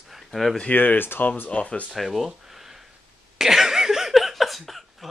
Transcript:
And over here is Tom's office table.